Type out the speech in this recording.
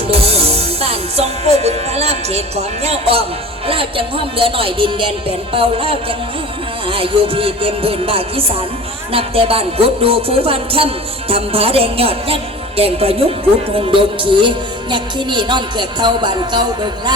ดูบ้านซองโก้บึงพระรามเขตขอนเย้าอ้อมเล่าวจังห้อมเหลือหน่อยดินแดนแผ่นเป่าเล่าวจังมาอยู่พี่เต็มพื้นบาคอีสานนับแต่บ้านกุดดูผู้บ้านค่ำทำผาแดงยอดยักแก่งประยุกกุดหงโดมขียักษ์ขี้นี่นอนเกือกเท่าบ้านเก่าดงลา